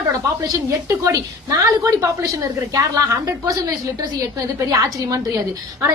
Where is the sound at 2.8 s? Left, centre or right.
Right.